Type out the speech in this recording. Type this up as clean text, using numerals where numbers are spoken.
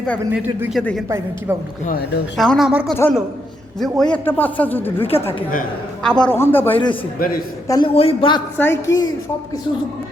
পাবেন, নেটে ঢুকে দেখেন পাইবেন কিভাবে ঢুকে। হ্যাঁ, এটা অবশ্যই। এখন আমার কথা হলো যে ওই একটা বাচ্চা যদি ঢুকে থাকে, আবার ওখান থেকে বাইরে হয়েছে, বেরিয়েছে। তাহলে ওই বাচ্চাই কি সব কিছু?